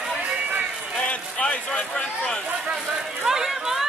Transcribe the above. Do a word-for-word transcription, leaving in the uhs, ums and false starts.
And eyes right in front. Right here, Mom.